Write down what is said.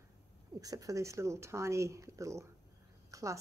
Except for this little tiny little cluster.